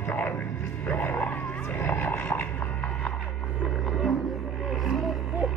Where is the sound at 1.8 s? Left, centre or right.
Left.